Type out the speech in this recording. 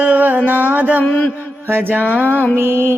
സർവനാഥം ഭജാമി.